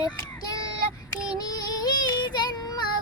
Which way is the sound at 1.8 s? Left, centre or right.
Left.